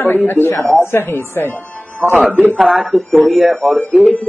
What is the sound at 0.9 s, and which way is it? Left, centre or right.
Speech, left.